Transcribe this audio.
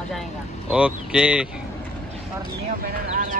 मजा आएगा। ओके। और न्यू बैनर आ रहा।